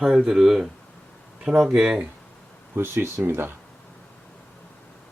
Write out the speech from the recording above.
파일들을 편하게 볼 수 있습니다.